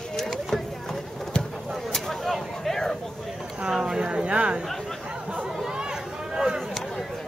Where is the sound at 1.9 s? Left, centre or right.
Centre.